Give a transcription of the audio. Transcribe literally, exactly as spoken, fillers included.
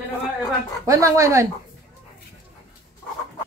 Wen, mang, wen, wen.